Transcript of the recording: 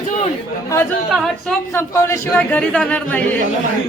अजून तर हा टोप संपवल्याशिवाय घरी जाणार नाही.